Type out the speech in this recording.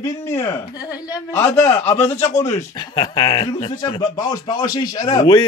Bilmiyor. Öyle mi? Ada, Abazaca konuş. Türkçe bağış iş Arap.